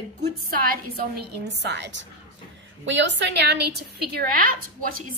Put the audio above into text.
The good side is on the inside. We also now need to figure out what is